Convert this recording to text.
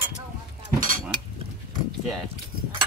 Kaya.